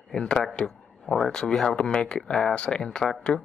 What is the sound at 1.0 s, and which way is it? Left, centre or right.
Speech, centre.